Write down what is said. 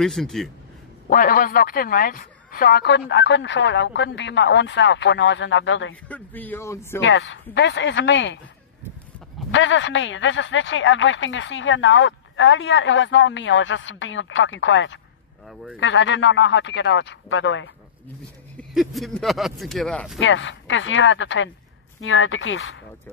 Listen to you. Well, it was locked in, right? So I couldn't control. I couldn't be my own self when I was in that building. You could be your own self. Yes, this is me. This is me. This is literally everything you see here now. Earlier, it was not me. I was just being fucking quiet. Because I did not know how to get out, by the way. You didn't know how to get out? Yes, because you had the pin. You had the keys. Okay.